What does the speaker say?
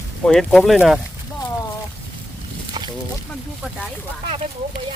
บ่เห็นกบเลยนะ บ่ กบมันอยู่บ่ได้วะ ป้าไปหมูบ่ย